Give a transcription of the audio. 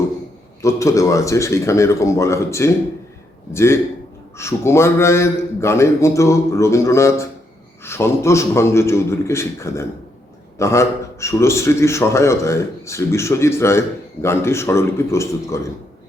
তথ্য দেওয়া আছে, সেইখানে এরকম বলা হচ্ছে যে সুকুমার রায়ের গানের গুঁতো রবীন্দ্রনাথ সন্তোষ ভঞ্জ চৌধুরীকে শিক্ষা দেন। তাহার সুরস্মৃতির সহায়তায় শ্রী বিশ্বজিৎ রায় গানটির স্বরলিপি প্রস্তুত করেন।